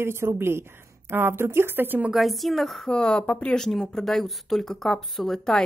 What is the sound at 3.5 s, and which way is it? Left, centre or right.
Speech, centre.